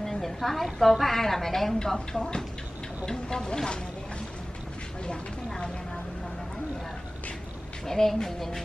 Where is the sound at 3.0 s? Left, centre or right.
Centre.